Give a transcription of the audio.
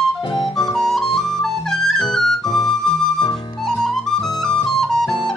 (no speech)